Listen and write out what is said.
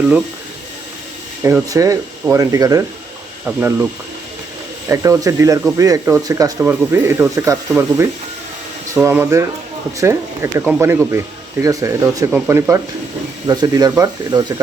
Look, এ হচ্ছে warranty কার্ডের আপনার লুক। একটা হচ্ছে ডিলার কপি, একটা হচ্ছে কাস্টমার কপি। এটা হচ্ছে customer copy. So আমাদের হচ্ছে একটা কোম্পানি কপি, ঠিক আছে? এটা হচ্ছে কোম্পানি পার্ট, এটা হচ্ছে ডিলার পার্ট, এটা হচ্ছে।